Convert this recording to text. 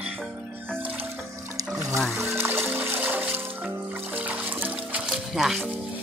Wow.